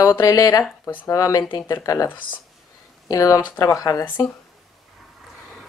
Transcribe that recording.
Otra hilera, pues nuevamente intercalados. Y los vamos a trabajar así.